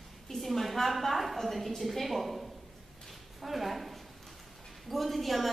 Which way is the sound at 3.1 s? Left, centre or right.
Centre.